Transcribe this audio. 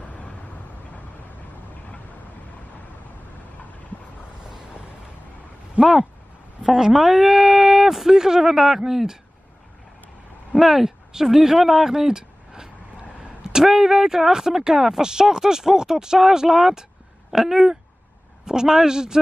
Nou, volgens mij vliegen ze vandaag niet. Nee, ze vliegen vandaag niet. 2 weken achter elkaar, van 's ochtends vroeg tot 's avonds laat. En nu, volgens mij is het.